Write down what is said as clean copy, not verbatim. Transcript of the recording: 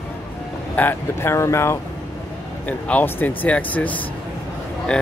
At the Paramount in Austin, Texas.